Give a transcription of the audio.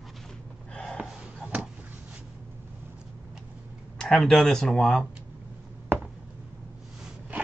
Come on. Haven't done this in a while.